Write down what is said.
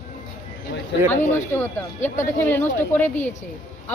আমি নষ্ট হতাম, একটা তো ফ্যামিলি নষ্ট করে দিয়েছে।